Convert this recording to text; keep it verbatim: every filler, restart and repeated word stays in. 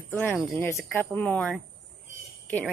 Bloomed, and there's a couple more getting ready.